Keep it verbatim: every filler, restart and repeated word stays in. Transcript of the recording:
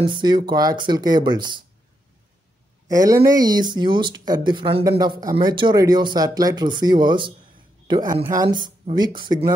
Coaxial cables. L N A is used at the front end of amateur radio satellite receivers to enhance weak signal.